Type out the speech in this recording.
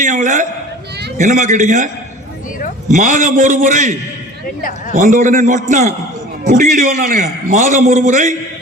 அவங்கள என்னமா கேட்டீங்க? மாதம் ஒரு முறை வந்த உடனே நொட்டினா புடுங்கிட்டு வந்தானுங்க. மாதம் ஒரு முறை.